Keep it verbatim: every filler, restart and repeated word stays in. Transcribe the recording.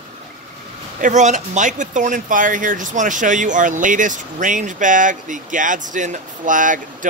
Hey everyone, Mike with Thorn and Fire here. Just want to show you our latest range bag, the Gadsden Flag.